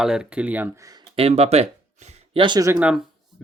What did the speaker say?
Haller, Kylian Mbappé. Ja się żegnam.